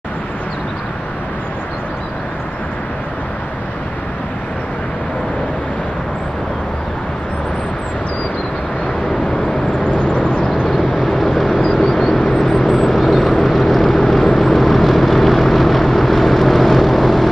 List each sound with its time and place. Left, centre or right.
10.9 s vehicle: centre
11.6 s vehicle: left; by 17.3 s centre